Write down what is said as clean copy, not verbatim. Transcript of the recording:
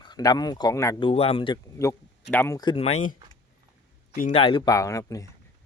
ดัมของหนักดูว่ามันจะยกดัมขึ้นไหม วิ่งได้หรือเปล่านะครับนี่